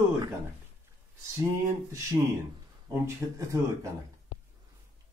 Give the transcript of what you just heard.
کٔنٮ۪تھ۔ سیٖن تہٕ شیٖن، یِم چھِ یِتھٲے کٔنٮ۪تھ۔